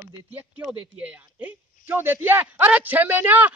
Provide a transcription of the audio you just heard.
देती है, क्यों देती है यार, क्यों देती है? अरे 6 महीने।